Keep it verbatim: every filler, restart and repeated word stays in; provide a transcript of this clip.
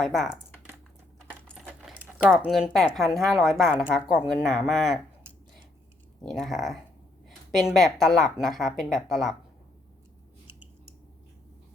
บาท กรอบเงิน แปดพันห้าร้อย บาทนะคะ กรอบเงินหนามาก นี่นะคะ เป็นแบบตลับนะคะ เป็นแบบตลับ